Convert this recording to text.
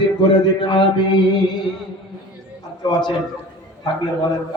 করে দিন, আমিন। আর কেউ আছেন? থাকলে বলেন।